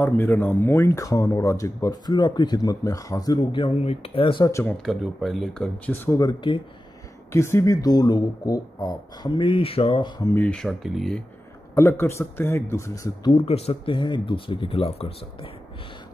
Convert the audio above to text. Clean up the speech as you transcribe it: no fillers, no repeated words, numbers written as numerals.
मेरा नाम मोइन खान और आज एक बार फिर आपकी खिदमत में हाजिर हो गया हूँ एक ऐसा चमत्कारी उपाय लेकर जिसको करके किसी भी दो लोगों को आप हमेशा हमेशा के लिए अलग कर सकते हैं, एक दूसरे से दूर कर सकते हैं, एक दूसरे के खिलाफ कर सकते हैं।